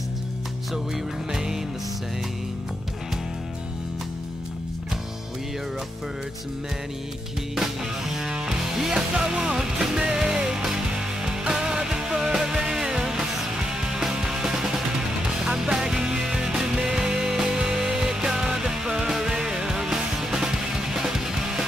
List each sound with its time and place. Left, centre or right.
1.3 s music: centre
7.5 s music: centre
8.9 s music: centre